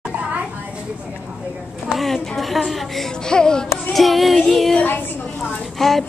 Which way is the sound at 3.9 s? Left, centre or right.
Centre.